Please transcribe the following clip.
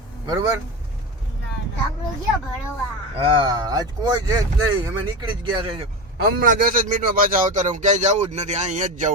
બરોબર? આપણે ગયા ભણવા. હા, આજ કોઈ છે જ નહીં, અમે નીકળી જ ગયા છે. હમણાં 10 જ મિનિટમાં પાછા આવતા રહું. ક્યાંય જવું જ નથી, અહીંયા જ જવું.